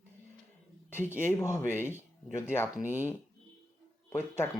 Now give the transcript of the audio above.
ঠিক এইভাবেই যদি আপনি প্রত্যেক।